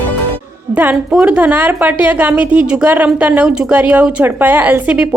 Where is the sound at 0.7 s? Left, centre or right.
Centre.